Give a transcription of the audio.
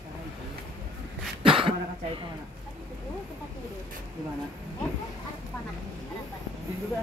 Kemana kacai kemana? Di mana? Arah mana? Arah mana? Di juga.